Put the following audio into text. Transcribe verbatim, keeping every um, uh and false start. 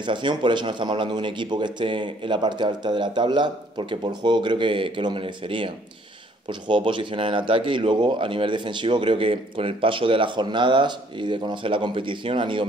Por eso no estamos hablando de un equipo que esté en la parte alta de la tabla, porque por juego creo que, que lo merecerían. Por su juego posicional en ataque y luego a nivel defensivo creo que con el paso de las jornadas y de conocer la competición han ido.